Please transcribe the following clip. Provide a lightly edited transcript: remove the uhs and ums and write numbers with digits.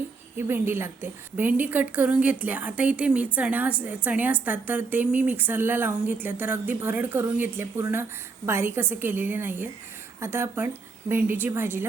ही भेंडी लागते. भेंडी कट करून घेतल्या. आता इथे मी चणे असतात तर ते मी मिक्सरला लावून घेतले, तर अगदी भरड करून घेतले, पूर्ण बारीक असं केलेले नाही आहे. आता आपण भेंडीची भाजीला.